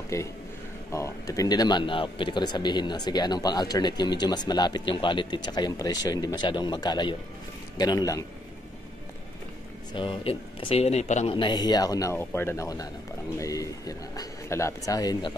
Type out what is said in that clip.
Okay. Oh, depende naman, pwede ko rin sabihin na sige, anong pang-alternate yung medyo mas malapit yung quality tsaka yung presyo hindi masyadong magkalayo. Ganun lang. So, yun, kasi ano eh, parang nahihiya ako na awkwardan ako na ano, parang may yun, lalapit sa akin,